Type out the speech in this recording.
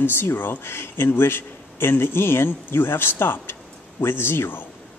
Zero, in which in the end you have stopped with zero.